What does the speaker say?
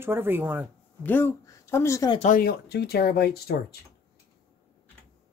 Whatever you want to do. So I'm just going to tell you 2 terabyte storage.